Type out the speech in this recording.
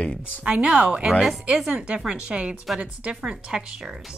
I know, and this isn't different shades, but it's different textures.